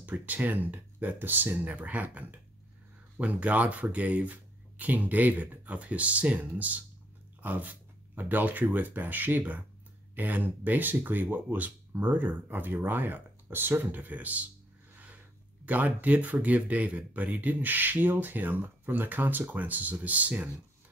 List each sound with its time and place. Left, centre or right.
0.0 s speech: right
15.6 s speech: right